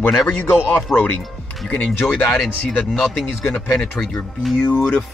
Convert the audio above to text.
Whenever you go off-roading, you can enjoy that and see that nothing is going to penetrate your beautiful